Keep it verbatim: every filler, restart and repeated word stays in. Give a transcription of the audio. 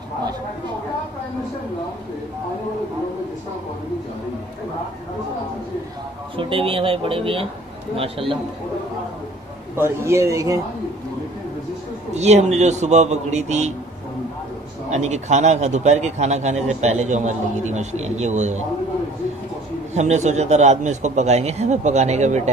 माशाअल्लाह। छोटे भी हैं भाई, बड़े भी हैं माशाल्लाह। और ये देखें, ये हमने जो सुबह पकड़ी थी, यानी कि खाना खा दोपहर के खाना खाने से पहले जो हमारी लगी थी मछलियाँ, ये वो है। हमने सोचा था रात में इसको पकाएंगे, हमें पकाने का भी।